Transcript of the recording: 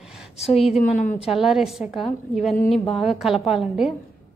So ఇది మనం చల్లారేసాక ఇవన్నీ బాగా కలపాలండి.